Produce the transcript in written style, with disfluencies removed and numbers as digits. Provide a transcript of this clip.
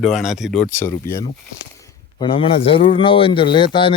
ડવાણાથી 150 રૂપિયાનું. પણ હમણાં જરૂર ન હોય ને તો લેતા.